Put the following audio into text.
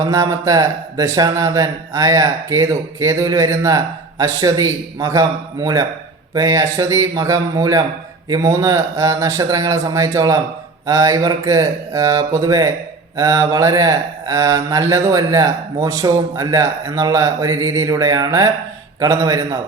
ഒന്നാമത്തെ ദശാനാഥൻ ആയ കേതുവിൽ വരുന്ന അശ്വതി, മകം, മൂലം. ഇപ്പോൾ ഈ അശ്വതി, മകം, മൂലം ഈ മൂന്ന് നക്ഷത്രങ്ങളെ സംബന്ധിച്ചോളം ഇവർക്ക് പൊതുവെ വളരെ നല്ലതുമല്ല മോശവും അല്ല എന്നുള്ള ഒരു രീതിയിലൂടെയാണ് കടന്നു വരുന്നത്.